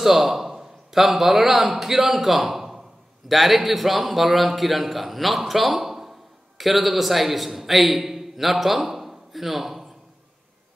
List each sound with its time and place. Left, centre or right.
0.0 s a man's voice: centre